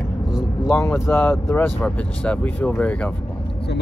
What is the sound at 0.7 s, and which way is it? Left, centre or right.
Speech, centre.